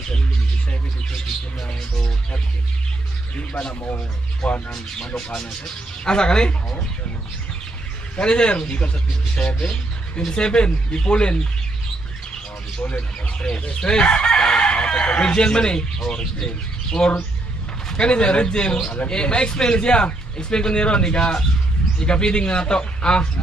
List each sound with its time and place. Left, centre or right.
3.3 s speech: left
4.9 s speech: centre
6.0 s speech: left
8.2 s speech: left
13.7 s speech: left